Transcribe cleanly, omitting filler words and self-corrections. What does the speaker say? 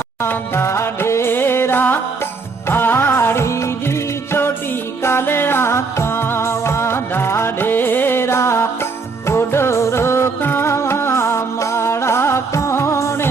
दा डेरा आड़ी जी चोटी काले कावां दा डेरा उडोर कावां माड़ा।